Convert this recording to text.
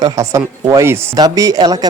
Hasan wise. দাবি, এলাকা।